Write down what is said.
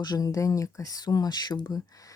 Кожен день якась сума, щоб.